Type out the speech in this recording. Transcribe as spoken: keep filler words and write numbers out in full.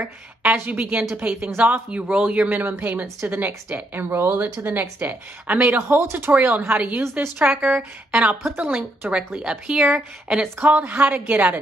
As you begin to pay things off, you roll your minimum payments to the next debt and roll it to the next debt. I made a whole tutorial on how to use this tracker, and I'll put the link directly up here, and it's called How to Get Out of